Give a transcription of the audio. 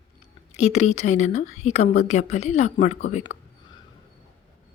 ಈ 3 ಚೈನನ್ನು ಈ ಕಂಬದ ಗ್ಯಾಪಲ್ಲಿ ಲಾಕ್ ಮಾಡ್ಕೋಬೇಕು.